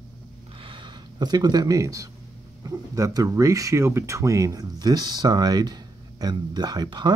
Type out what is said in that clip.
Now think what that means. That the ratio between this side and the hypotenuse